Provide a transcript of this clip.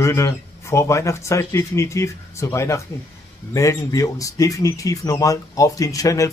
Schöne Vorweihnachtszeit definitiv. Zu Weihnachten melden wir uns definitiv nochmal auf den Channel.